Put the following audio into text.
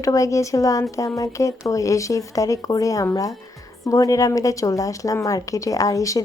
ছোটো ভাই গিয়েছিল আনতে আমাকে। তো এসে ইফতারি করে আমরা বোনেরা মিলে চলে আসলাম মার্কেটে। আর এসে